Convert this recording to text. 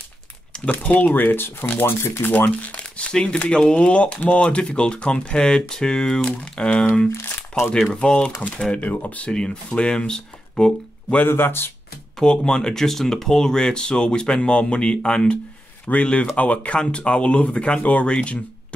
The pull rates from 151 seem to be a lot more difficult compared to Paldea Evolved, compared to Obsidian Flames. But whether that's Pokemon adjusting the pull rate so we spend more money and relive our love of the Kanto region,